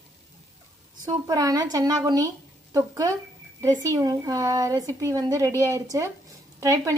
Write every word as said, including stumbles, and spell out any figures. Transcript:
சூப்பரான சென்னாகுனி தொக்கு ரெசி ரெசிபி வந்து ரெடி ஆயிடுச்சு. ட்ரை பண்ணி.